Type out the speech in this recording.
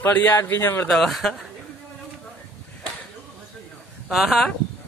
परियार भी है मर्दवा। हाँ।